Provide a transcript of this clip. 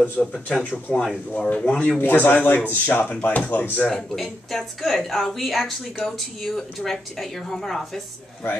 A potential client, Laura. Why don't you Because I like to shop and buy clothes. Exactly. And that's good. We actually go to you direct at your home or office. Right.